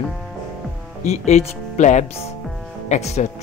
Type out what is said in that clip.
E.H. Plebs, etc.